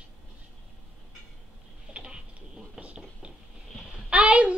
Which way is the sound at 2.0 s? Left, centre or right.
Centre.